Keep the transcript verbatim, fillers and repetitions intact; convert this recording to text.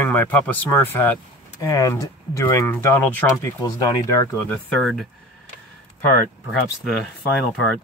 My Papa Smurf hat and doing Donald Trump equals Donnie Darko, the third part, perhaps the final part.